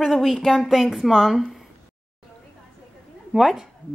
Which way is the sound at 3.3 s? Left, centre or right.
Centre.